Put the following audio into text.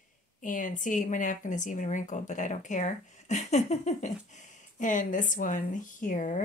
And see, my napkin is even wrinkled, but I don't care. And this one here.